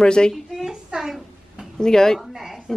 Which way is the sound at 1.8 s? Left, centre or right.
Centre.